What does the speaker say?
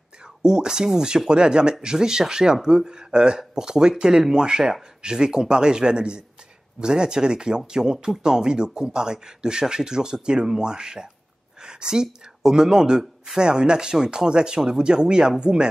Ou si vous vous surprenez à dire, mais je vais chercher un peu pour trouver quel est le moins cher, je vais comparer, je vais analyser. Vous allez attirer des clients qui auront tout le temps envie de comparer, de chercher toujours ce qui est le moins cher. Si, au moment de faire une action, une transaction, de vous dire oui à vous-même,